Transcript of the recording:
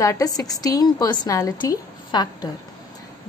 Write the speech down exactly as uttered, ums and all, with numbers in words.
That is sixteen personality factor.